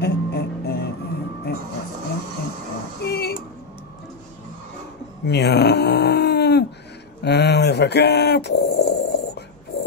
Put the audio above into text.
Yeah. Motherfucker.